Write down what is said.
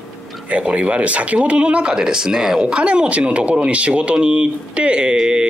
これいわゆる先ほどの中でですね、お金持ちのところに仕事に行って、